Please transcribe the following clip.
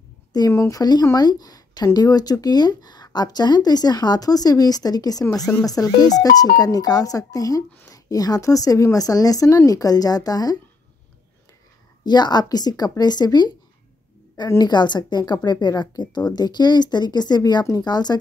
तो ये मूंगफली हमारी ठंडी हो चुकी है। आप चाहें तो इसे हाथों से भी इस तरीके से मसल मसल के इसका छिलका निकाल सकते हैं। ये हाथों से भी मसलने से ना निकल जाता है, या आप किसी कपड़े से भी निकाल सकते हैं, कपड़े पे रख के। तो देखिए इस तरीके से भी आप निकाल सकते।